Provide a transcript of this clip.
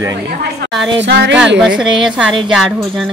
जाएंगे। सारे घर बस रहे हैं, सारे उजाड़ हो जाने।